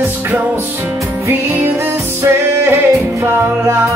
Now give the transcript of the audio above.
Close, feel the same.